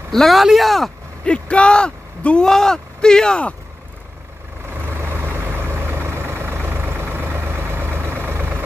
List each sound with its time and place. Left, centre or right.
0.1 s speech: centre
1.2 s speech: centre
4.8 s vehicle: right